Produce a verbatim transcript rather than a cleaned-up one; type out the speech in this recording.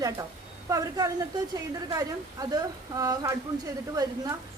കേട്ടോ. അപ്പോൾ അവർക്ക് അതിനകത്ത് ചെയ്യേണ്ട ഒരു കാര്യം, അത് ഹാർഡ് പ്രൂൺ ചെയ്തിട്ട് വരുന്ന.